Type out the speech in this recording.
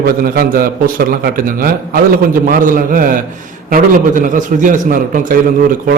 பார்த்தீங்கன்னாக்கா அந்த போஸ்டர்லாம் காட்டியிருந்தாங்க. அதில் கொஞ்சம் மாறுதலாக நடுவில் பார்த்தீங்கன்னாக்கா ஸ்ருதிஹாசனாக இருக்கட்டும் கையில் வந்து ஒரு கோலா.